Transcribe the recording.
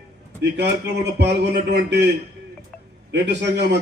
ఈ కార్యక్రమంలో పాల్గొన్నటువంటి రెడ్డి సంఘం.